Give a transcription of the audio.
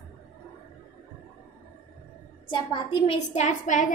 चपाती में स्टार्च पाया।